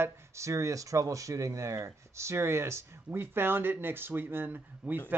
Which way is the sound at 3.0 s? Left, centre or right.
Right.